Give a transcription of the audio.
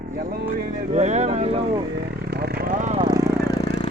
ఎల్లవు, ఏం లేదు. ఏం వెళ్ళవు. అబ్బా.